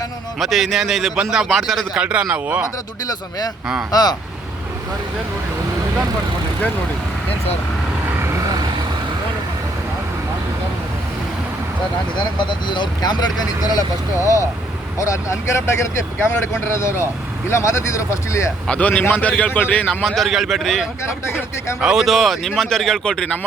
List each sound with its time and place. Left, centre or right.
0.3 s speech: centre
1.5 s speech: centre
2.0 s a man's voice: centre
3.9 s speech: left
12.4 s speech: left
14.2 s speech: left
18.7 s a man's voice: centre
19.9 s speech: centre